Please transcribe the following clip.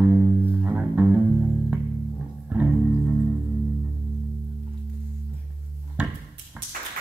(no speech)